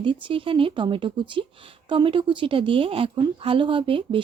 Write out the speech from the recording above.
দিচ্ছি এখানে টমেটো কুচি। টমেটো কুচিটা দিয়ে এখন ভালোভাবে বেশ।